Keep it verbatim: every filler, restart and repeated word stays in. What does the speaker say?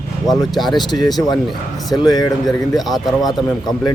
వాళ్ళు వచ్చి అరెస్ట్ చేసి వాడిని సెల్లు వేయడం జరిగింది. ఆ తర్వాత మేము కంప్లైంట్.